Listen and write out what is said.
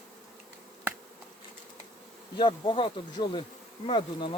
Як багато бджоли меду.